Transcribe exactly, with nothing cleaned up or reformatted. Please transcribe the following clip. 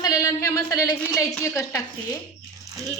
मसाल्याला आणि ह्या मसाल्याला ही विलायची एकच टाकते.